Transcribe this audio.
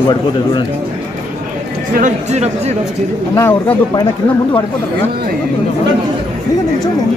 పడిపోతుంది చూడండి. అన్న ఉరకద్దు, పైన కింద ముందు పడిపోతారు కదా. నిల్చోండి.